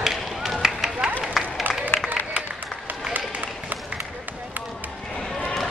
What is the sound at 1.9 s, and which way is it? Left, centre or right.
Applause, left.